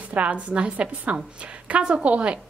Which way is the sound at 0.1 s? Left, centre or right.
Right.